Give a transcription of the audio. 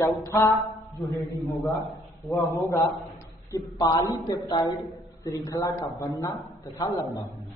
चौथा जो हेडिंग होगा वह होगा कि पॉलीपेप्टाइड श्रृंखला का बनना तथा लंबा होना।